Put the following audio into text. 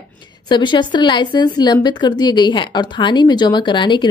सभी शस्त्र लाइसेंस लंबित कर दिए गई है और थाने में जमा कराने के।